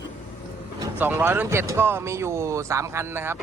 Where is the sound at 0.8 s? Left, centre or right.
Centre.